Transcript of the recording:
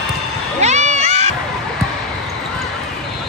Yeah!